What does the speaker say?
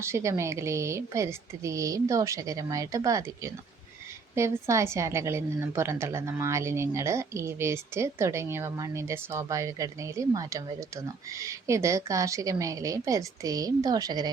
കാർഷിക മേഖലയെയും പരിസ്ഥിതിയെയും ദോഷകരമായിട്ട് ബാധിക്കുന്നു. വ്യവസായശാലകളിൽ നിന്നും പുറന്തള്ളുന്ന മാലിന്യങ്ങൾ, ഇ വേസ്റ്റ് തുടങ്ങിയവ മണ്ണിന്റെ സ്വാഭാവിക ഘടനയിൽ മാറ്റം വരുത്തുന്നു. ഇത് കാർഷിക മേഖലയെയും പരിസ്ഥിതിയെയും ദോഷകരമായി.